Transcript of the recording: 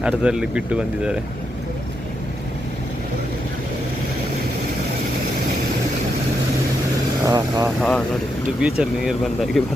ಅರ್ಧದಲ್ಲಿ ಬಿಟ್ಟು ಬಂದಿದ್ದಾರೆ. ಹಾ ಹಾ ಹಾ ನೋಡಿ, ಇದು ಬೀಚಲ್ಲಿ ನೀರು ಬಂದಾಗೆ.